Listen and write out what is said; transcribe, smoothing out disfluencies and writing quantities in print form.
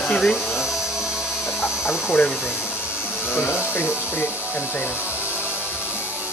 TV? I record everything. It's pretty entertaining.